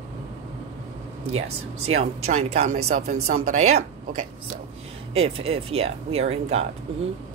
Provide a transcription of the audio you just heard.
Yes. See, I'm trying to con myself in some, but I am. Okay, so if yeah, we are in God.